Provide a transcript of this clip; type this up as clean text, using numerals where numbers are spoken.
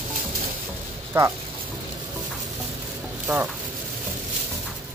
Stop. Stop.